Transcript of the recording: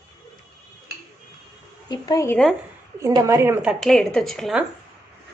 இப்போ இதை இந்த மாதிரி நம்ம தட்டில் எடுத்து வச்சுக்கலாம்.